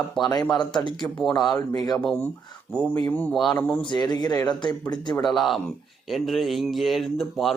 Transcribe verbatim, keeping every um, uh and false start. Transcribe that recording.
பனை மரத்தடிக்குப் போனால் மிகவும் பூமியும் வானமும் சேருகிற இடத்தைப் பிடித்து விடலாம் என்று இங்கேயிருந்து.